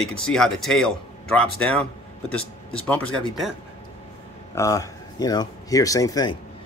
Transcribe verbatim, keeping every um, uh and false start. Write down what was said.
You can see how the tail drops down, but this, this bumper's gotta be bent. Uh, you know, here, same thing.